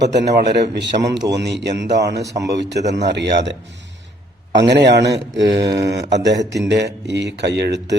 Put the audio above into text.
തന്നെ വളരെ വിഷമം തോന്നി, എന്താണ് സംഭവിച്ചതെന്നറിയാതെ. അങ്ങനെയാണ് അദ്ദേഹത്തിന്റെ ഈ കയ്യെഴുത്ത്.